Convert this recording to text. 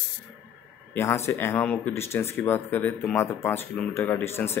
यहाँ से अहमामऊ की डिस्टेंस की बात करें तो मात्र 5 किलोमीटर का डिस्टेंस है।